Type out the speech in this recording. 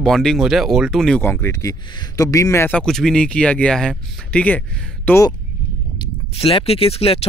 Bonding हो जाए old to new concrete की। तो बीम में ऐसा कुछ भी नहीं किया गया है, ठीक है। तो स्लैब के केस के लिए अच्छा।